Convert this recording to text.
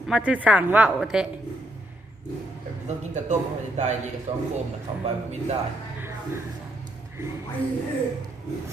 มาคือสั่งเว้าแท้ ต้องกินกระต้มมันจะตายดีกับสองโคมนะเข้าไปมันมีตาย